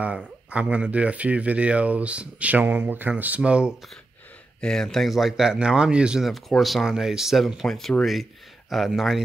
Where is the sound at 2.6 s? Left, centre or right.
Right.